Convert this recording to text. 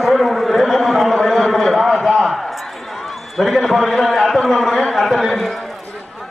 Medical போறீங்க, அடுத்த அடுத்த.